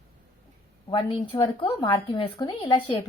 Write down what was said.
1 inch వరకు marking వేసుకుని ఇలా షేప్.